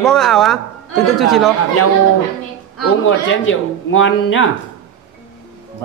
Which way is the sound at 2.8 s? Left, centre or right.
Left.